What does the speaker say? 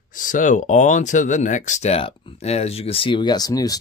So on to the next step. As you can see, we got some new